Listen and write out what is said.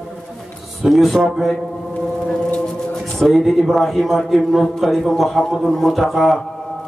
Suñu soppe Seydi Ibrahima ibnu Khalifa Mouhamadoul Mountakha.